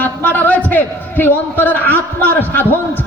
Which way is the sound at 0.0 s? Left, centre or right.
Left.